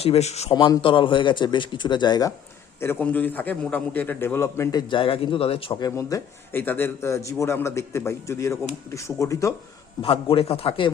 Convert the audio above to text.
বেশ সমান্তরাল হয়ে গেছে বেশ কিছুটা জায়গা, এরকম যদি থাকে মোটামুটি একটা ডেভেলপমেন্টের জায়গা কিন্তু তাদের ছকের মধ্যে, এই তাদের জীবনে আমরা দেখতে পাই, যদি এরকম একটি সুগঠিত ভাগ্যরেখা থাকে।